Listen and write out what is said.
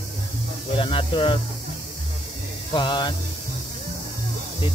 With a natural path.